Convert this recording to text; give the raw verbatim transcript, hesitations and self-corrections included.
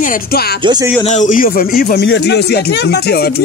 Anatutoa hapa? Joshua, hiyo nayo hiyo fam- hii familia hiyo si hatukuitia watu.